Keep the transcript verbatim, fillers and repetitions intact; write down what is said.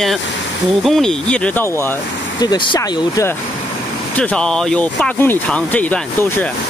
五公里一直到我这个下游这，至少有八公里长，这一段都是。